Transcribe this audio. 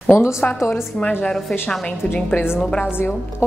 Um dos fatores que mais gera o fechamento de empresas no Brasil, ou